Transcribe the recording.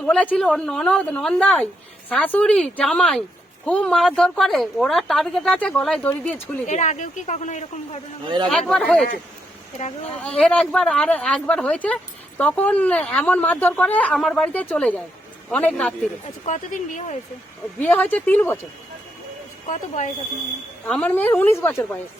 বলেছিল ওর ননদ, নন্দাই, শাশুড়ি, জামাই খুব মারধর করে, ওরা টার্গেট আছে গলায় দড়ি দিয়ে ঝুলি। এর আগেও কি কখনো এরকম ঘটনা? একবার হয়েছে। এর আগেও? এর একবার, আর একবার হয়েছে, তখন এমন মারধর করে আমার বাড়িতে চলে যায় অনেক রাত্রিরে। আচ্ছা, কতদিন বিয়ে হয়েছে? বিয়ে হয়েছে 3 বছর। কত বয়স আপনার? আমার মেয়ের 19 বছর বয়স।